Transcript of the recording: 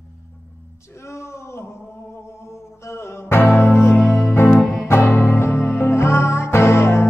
To the wind. Ah, yeah.